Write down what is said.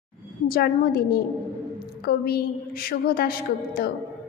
জন্মদিনে কবি শুভ দাশগুপ্ত।